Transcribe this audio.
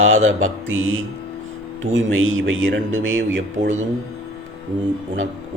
பக்தி, தூய்மை இவை இரண்டுமே எப்பொழுதும் உனக்கு.